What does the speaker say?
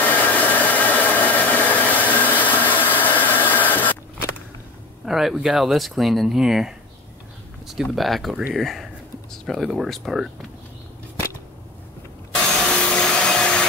All right, we got all this cleaned in here. Let's do the back over here. This is probably the worst part.